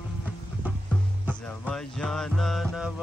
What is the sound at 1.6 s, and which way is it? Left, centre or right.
Music, centre.